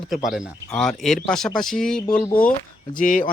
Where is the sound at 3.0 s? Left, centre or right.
Left.